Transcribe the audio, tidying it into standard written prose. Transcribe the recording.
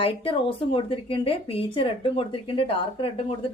Light റോസും കൊടുത്തിരിക്കുന്നുണ്ട്, peach റെഡും കൊടുത്തിരിക്കുന്നുണ്ട്, dark റെഡും കൊടുത്തിട്ടുണ്ട്.